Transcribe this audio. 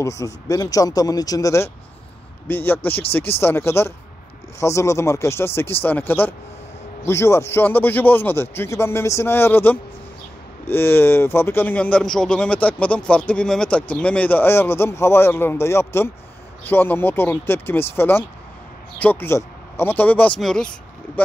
Olursunuz. Benim çantamın içinde de bir yaklaşık 8 tane kadar hazırladım arkadaşlar. 8 tane kadar buji var. Şu anda buji bozmadı. Çünkü ben memesini ayarladım. Fabrikanın göndermiş olduğu meme takmadım. Farklı bir meme taktım. Memeyi de ayarladım. Hava ayarlarını da yaptım. Şu anda motorun tepkimesi falan çok güzel. Ama tabii basmıyoruz.